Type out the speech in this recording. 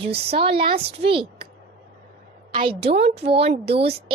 You saw last week. I don't want those.